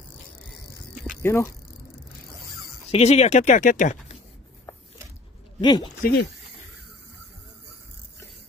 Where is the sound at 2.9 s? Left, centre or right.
Left.